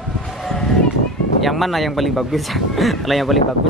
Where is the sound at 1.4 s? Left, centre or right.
Centre.